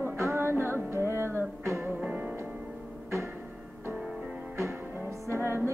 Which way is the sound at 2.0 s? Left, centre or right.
Right.